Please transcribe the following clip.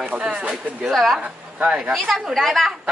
เขาถึงสวยขึ้นเยอะ สวยปะ นะฮะใช่ครับ นี่จำหนูได้ปะ